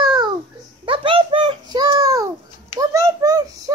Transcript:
The paper show! The paper show!